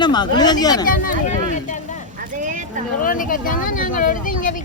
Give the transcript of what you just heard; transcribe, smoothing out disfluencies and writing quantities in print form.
கிளிநொச்சி. நாங்கள் எடுத்து இங்கே.